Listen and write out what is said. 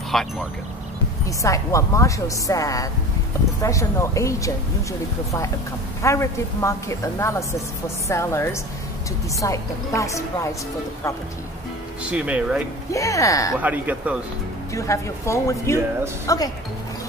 Hot market. Besides what Marshall said, a professional agent usually provides a comparative market analysis for sellers to decide the best price for the property. CMA, right? Yeah. Well, how do you get those? Do you have your phone with you? Yes. Okay.